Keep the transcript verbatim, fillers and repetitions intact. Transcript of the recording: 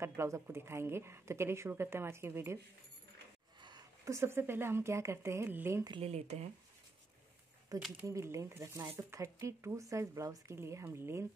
Cut blouse आपको दिखाएंगे। तो चलिए शुरू करते हैं आज की वीडियो। तो सबसे पहले हम क्या करते हैं, लेंथ ले लेते हैं। तो जितनी भी लेंथ रखना है, तो thirty two size blouse के लिए हम लेंथ।